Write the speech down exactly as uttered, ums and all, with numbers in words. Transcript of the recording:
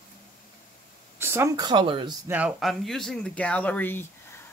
Some colors. Now, I'm using the gallery.